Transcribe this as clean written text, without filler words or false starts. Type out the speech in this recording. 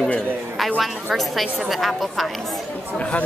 I won the first place of the apple pies.